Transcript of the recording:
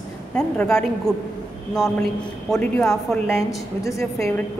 Then regarding good, normally, what did you have for lunch? Which is your favorite?